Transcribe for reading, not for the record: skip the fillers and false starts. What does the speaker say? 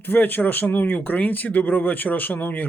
Вечора, шановні українці, доброго вечора, шановні.